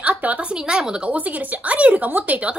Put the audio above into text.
あって私にないものが多すぎるし、アリエルが持っていて私